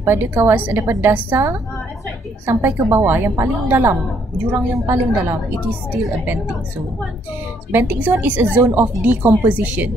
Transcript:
Pada kawasan daripada dasar sampai ke bawah yang paling dalam, jurang yang paling dalam, it is still a benthic zone. Benthic zone is a zone of decomposition.